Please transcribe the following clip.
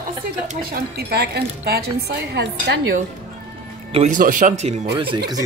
I still got my Shanti bag and badge, and so has Daniel. Well, he's not a Shanti anymore, is he? Because